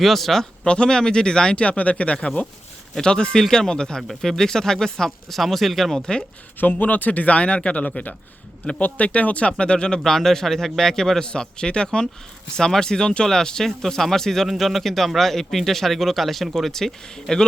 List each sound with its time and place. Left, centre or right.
0.0 s speech: centre
0.6 s speech: centre
6.0 s speech: centre
6.6 s speech: left; by 10.0 s centre
10.0 s speech: centre